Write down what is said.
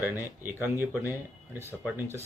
त्याने एकांगीपणे आणि सपाटणीच्या.